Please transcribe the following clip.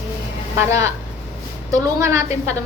Para tulungan natin para.